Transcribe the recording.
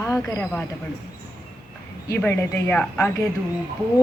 ಸಾಗರವಾದವಳು. ಇವಳೆದೆಯ ಅಗೆದು.